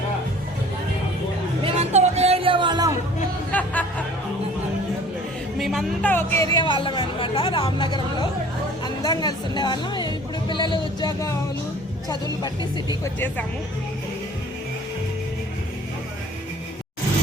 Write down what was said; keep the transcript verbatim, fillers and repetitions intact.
మేమంతా ఒక ఏరియా వాళ్ళం. మేమంతా ఒక ఏరియా వాళ్ళం అనమాట. రామనగరంలో అందరం కలిసి ఉండేవాళ్ళం. ఇప్పుడు పిల్లలు ఉద్యోగాలు, చదువులు బట్టి సిటీకి వచ్చేసాము.